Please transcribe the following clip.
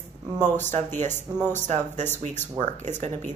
Most of this week's work is going to be